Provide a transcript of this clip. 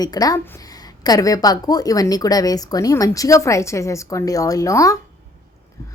ఇక్కడ కరివేపాకు ఇవన్నీ కూడా వేసుకొని మంచిగా ఫ్రై చేసేసుకోండి ఆయిల్లో.